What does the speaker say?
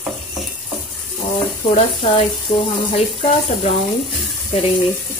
और थोड़ा सा इसको हम हल्का सा ब्राउन करेंगे।